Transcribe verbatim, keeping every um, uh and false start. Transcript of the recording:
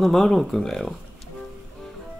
のマロン君がよ。